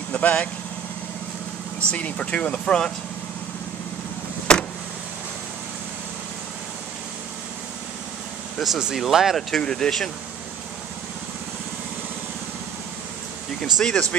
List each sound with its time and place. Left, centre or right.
0.1 s speech: left
1.9 s speech: centre
4.5 s vehicle: centre
8.5 s speech: centre
9.6 s speech: centre
13.7 s speech: centre